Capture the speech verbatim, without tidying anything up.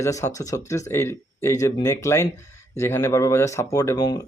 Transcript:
হাজার সাতশো ছত্রিশ এই এই যে নেক লাইন, যেখানে বারবার বাজার সাপোর্ট এবং।